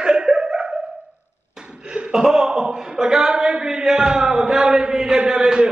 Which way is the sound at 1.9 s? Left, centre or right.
Centre.